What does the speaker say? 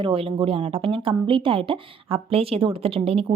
ഒരു ഓയിലും കൂടിയാണ് കേട്ടോ. അപ്പോൾ ഞാൻ കംപ്ലീറ്റ് ആയിട്ട് അപ്ലൈ ചെയ്ത് കൊടുത്തിട്ടുണ്ട്. ഇനി.